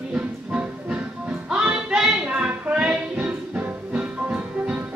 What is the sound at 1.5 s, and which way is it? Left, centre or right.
Music, centre.